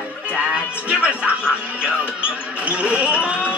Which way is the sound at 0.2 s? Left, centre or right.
Right.